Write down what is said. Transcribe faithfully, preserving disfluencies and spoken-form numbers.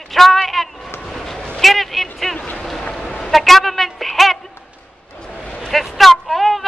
Try and get it into the government's head to stop all.